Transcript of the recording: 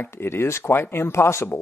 It is quite impossible.